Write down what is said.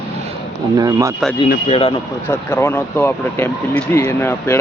અને માતાજીને પેડાનો પ્રસાદ કરવાનો હતો. આપણે ટેમ્પી લીધી, એના પેડા.